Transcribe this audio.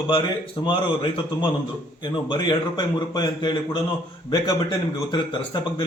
ಬಾರಿ ಸುಮಾರು ರೈತರು ತುಂಬಾ ನೊಂದ್ರು. ಏನು ಬರೀ 2 ರೂಪಾಯಿ 3 ರೂಪಾಯಿ ಅಂತ ಹೇಳಿ ಕೂಡ ಬೇಕಾಬಿಟ್ಟೆ ನಿಮ್ಗೆ ಗೊತ್ತಿರುತ್ತೆ, ರಸ್ತೆ ಪಕ್ಕದಲ್ಲಿ.